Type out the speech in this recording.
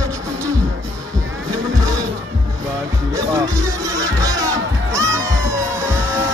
Kikuti.